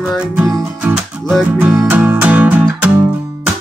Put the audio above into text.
Like me, like me.